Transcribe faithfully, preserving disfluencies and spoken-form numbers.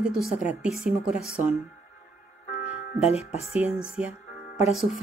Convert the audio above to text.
De tu sacratísimo corazón. Dales paciencia para sufrir.